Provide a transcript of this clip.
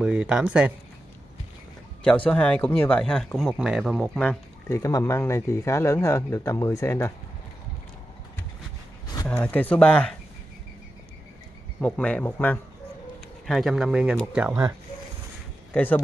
18 cm. Chậu số 2 cũng như vậy ha, cũng một mẹ và một măng. Thì cái mầm măng này thì khá lớn hơn, được tầm 10 cm rồi. Cây số 3, một mẹ một măng, 250.000 một chậu ha. Cây số